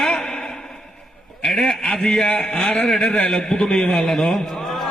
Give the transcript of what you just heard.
এডে আজিয়া আঁরার এডে rail উদ্বোধন অইয়ে ফাল্লা ন?